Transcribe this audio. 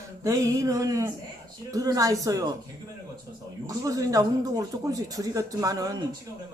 내 일은 늘어나 있어요. 그것을 이제 운동으로 조금씩 줄이겠지만은.